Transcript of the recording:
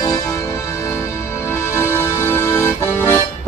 (no speech)